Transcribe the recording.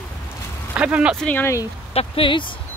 I hope I'm not sitting on any duck poos.